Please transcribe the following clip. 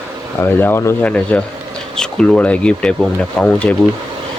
હવે જવાનું છે ને જો સ્કૂલવાળાએ ગિફ્ટ આપ્યું અમને, પાઉચ આપ્યું.